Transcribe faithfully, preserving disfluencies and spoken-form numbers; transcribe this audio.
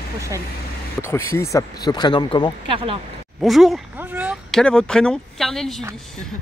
Prochaine. Votre fille, ça se prénomme comment? Carla. Bonjour. Bonjour. Quel est votre prénom? Carnel Julie.